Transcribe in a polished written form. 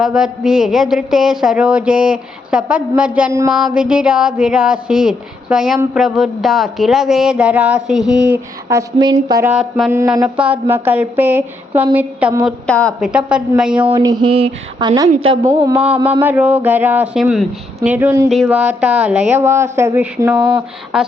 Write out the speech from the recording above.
भवद्वीर्यधृते सरोजे सपद्मजन्मा विधिराविरासीत् स्वयं प्रबुद्धा किल वेदराशिः। अस्मिन् परात्मन्ननुपद्मकल्पे त्वमित्थमुत्थापितपद्मयोनिः अनन्तभूमा मम रोगराशिं निरुन्धि वातालयवास विष्णो।